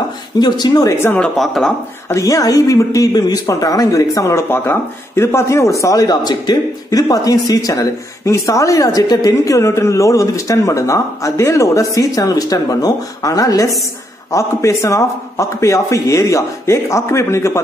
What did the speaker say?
இங்க ஒரு சின்ன ஒரு எக்ஸாம்பிளோட பார்க்கலாம். அது ஏன் I beam T beam use பண்றாங்கன்னா இங்க ஒரு எக்ஸாம்பிளோட பார்க்கலாம். இது பாத்தீங்கன்னா ஒரு சாலிட் ஆப்ஜெக்ட், இது பாத்தீங்கன்னா சி சேனல். நீங்க சாலிட் ஆப்ஜெக்ட 10 kilo Newton load வந்து விஸ்டாண்ட் பண்ணுனா அதே லோட C channel withstand பண்ணும். ஆனா less occupy of area occupy பண்ணிருக்க.